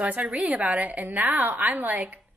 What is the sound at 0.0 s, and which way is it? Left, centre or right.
A woman's voice, right.